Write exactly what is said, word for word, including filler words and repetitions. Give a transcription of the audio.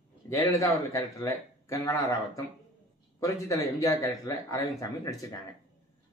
ஜெயலலிதா அவர்கள் கேரக்டரில் கங்கனா ரணாவத்தும், புரட்சித் தலைவர் எம்ஜிஆர் கேரக்டரில் அரவிந்த் சாமி நடிச்சிருக்காங்க.